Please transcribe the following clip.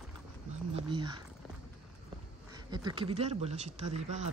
Mamma mia. È perché Viterbo è la città dei papi.